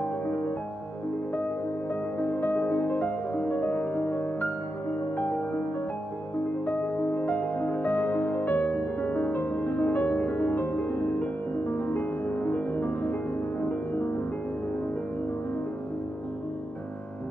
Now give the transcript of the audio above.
(no speech)